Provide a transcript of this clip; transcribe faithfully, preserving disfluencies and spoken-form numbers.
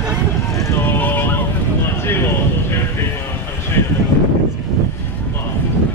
えっと、まあ、チームも調子が良くて今、多分首位だと思うんですけど、まあ。